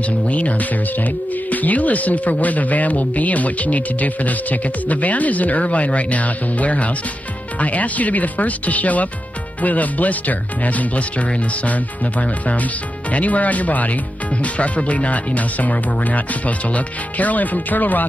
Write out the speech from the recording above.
In Ween on Thursday. You listen for where the van will be and what you need to do for those tickets. The van is in Irvine right now at the warehouse. I asked you to be the first to show up with a blister, as in blister in the sun, the Violent Femmes, anywhere on your body, preferably not, you know, somewhere where we're not supposed to look. Carolyn from Turtle Rock.